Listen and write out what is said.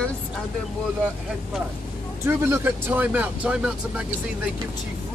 And then we'll head back. Do have a look at Time Out. Time Out's a magazine they give to you.